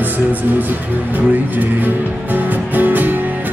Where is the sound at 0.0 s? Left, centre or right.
Right.